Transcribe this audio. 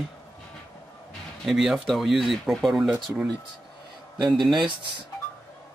Maybe after I'll use a proper ruler to rule it. Then the next.